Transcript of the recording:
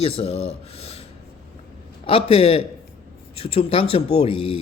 여기서 앞에 추첨 당첨볼이.